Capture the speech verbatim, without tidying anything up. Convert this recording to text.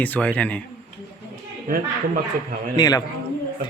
นี่สวยแท้นี่ เนี่ยผมมักสุดผาไว้นะ นี่แหละ